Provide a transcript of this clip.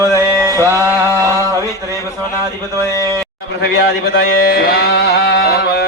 સ્વાહા. પવિત્રે બસવનાધિપતયે પૃથિવ્યાધિપતયે સ્વાહા.